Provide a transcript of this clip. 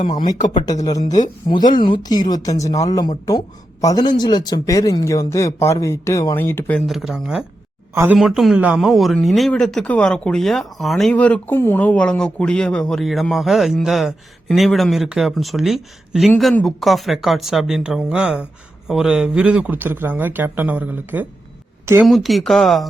அமைக்கப்பட்டதிலிருந்து முதல் 125 நாளில் மட்டும் 15 லட்சம் பேர் இங்கே வந்து பார்வையிட்டு வணங்கிட்டு போயிருந்திருக்கிறாங்க. அது மட்டும் இல்லாமல் ஒரு நினைவிடத்துக்கு வரக்கூடிய அனைவருக்கும் உணவு வழங்கக்கூடிய ஒரு இடமாக இந்த நினைவிடம் இருக்குது அப்படின்னு சொல்லி Lincoln book of records அப்படின்றவங்க ஒரு விருது கொடுத்துருக்குறாங்க கேப்டன் அவர்களுக்கு. தேமுதிக.